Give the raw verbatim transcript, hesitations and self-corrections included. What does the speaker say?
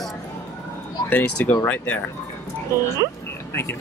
That needs to go right there. Mm-hmm. Yeah, thank you.